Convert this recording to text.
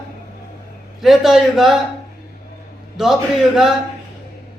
Treta Yuga, Dwapara Yuga.